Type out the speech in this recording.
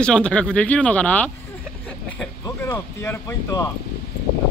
ション高くできるのかな。僕の PR ポイントは。